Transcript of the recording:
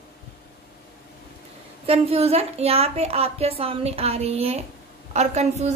Confusion यहाँ पे आपके सामने आ रही है और कंफ्यूजन।